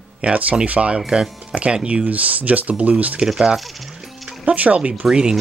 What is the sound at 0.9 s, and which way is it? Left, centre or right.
Speech, right.